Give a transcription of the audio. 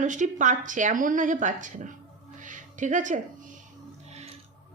মানুষটি পাচ্ছে, এমন না যে পাচ্ছে না, ঠিক আছে?